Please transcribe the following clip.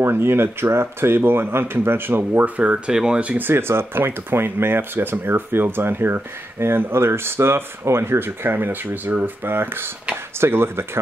Unit drop table and unconventional warfare table. And as you can see, it's a point-to-point map. It's got some airfields on here and other stuff. Oh, and here's your Communist Reserve box. Let's take a look at the